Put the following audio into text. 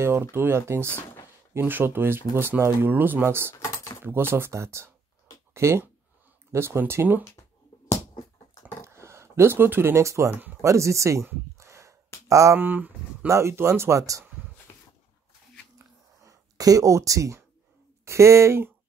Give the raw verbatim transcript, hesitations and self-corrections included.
Or do your things in short ways, because now you lose marks because of that. Okay, let's continue. Let's go to the next one. What does it say? Um, now it wants what? K O T. K.